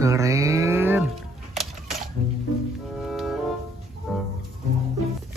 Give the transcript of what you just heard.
Keren.